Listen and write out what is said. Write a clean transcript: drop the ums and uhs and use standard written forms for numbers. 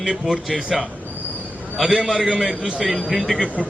పూర్తి చేశా. అదే మార్గం మీరు చూస్తే ఇంటింటికి ఫుడ్.